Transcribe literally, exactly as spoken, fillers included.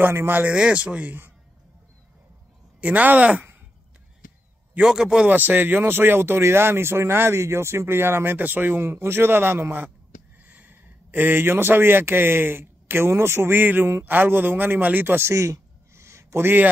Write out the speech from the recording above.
Animales de eso y, y nada. ¿Yo qué puedo hacer? Yo no soy autoridad ni soy nadie. Yo simple y llanamente soy un, un ciudadano más. Eh, yo no sabía que, que uno subir un, algo de un animalito así podía.